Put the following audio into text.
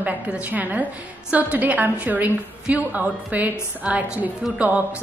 Back to the channel. So today I'm sharing few outfits, actually few tops.